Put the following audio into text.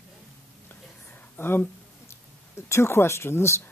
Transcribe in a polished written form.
Two questions.